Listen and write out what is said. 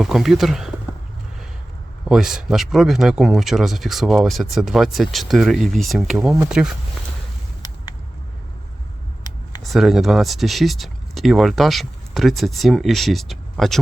В комп'ютер. Ось наш пробіг, на якому ми вчора зафіксувалося, це 24,8 км. Середня 12,6 і вольтаж 37,6. А чому?